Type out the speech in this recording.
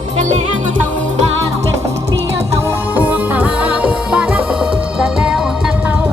แต่แล้วเต่าว่าเป็นเมียเต่าหัวขาบารักแต่แล้วแต่เต่า